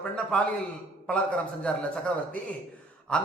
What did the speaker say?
பெண்ணை பாலியல் பலாத்காரம் செஞ்சார்ல சக்கரவர்த்தி, அந்த